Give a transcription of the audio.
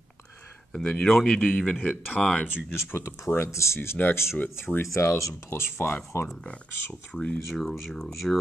And then you don't need to even hit times. You can just put the parentheses next to it, 3,000 plus 500x. So 3000.